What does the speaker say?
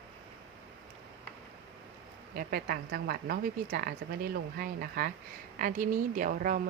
แอดไปต่างจังหวัดเนาะพี่ๆจ๋าอาจจะไม่ได้ลงให้นะคะทีนี้เดี๋ยวเรามา